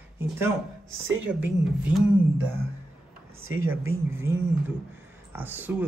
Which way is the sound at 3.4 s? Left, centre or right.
Right.